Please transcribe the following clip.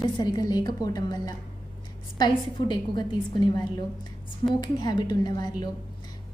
సరిగా లేకపోవటం వల్ల, స్పైసీ ఫుడ్ ఎక్కువగా తీసుకునే వారిలో, స్మోకింగ్ హ్యాబిట్ ఉన్న వారిలో.